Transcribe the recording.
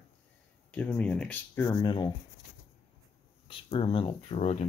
Giving me an experimental drug.